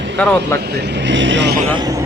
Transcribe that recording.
करावंच लागतंय. त्याच्यामुळे बघा.